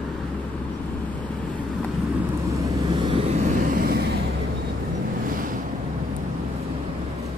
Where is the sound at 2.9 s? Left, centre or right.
Centre; by 4.1 s right.